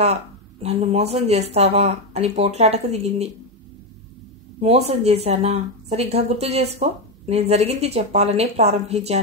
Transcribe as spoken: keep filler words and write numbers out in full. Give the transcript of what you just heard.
నన్ను మోసం చేస్తావా అని పోట్లాటకు దిగింది. మోసం చేశానా? సరిగ్గా గుర్తు చేసుకో. నేను జరిగింది చెప్పాలనే ప్రారంభించాను.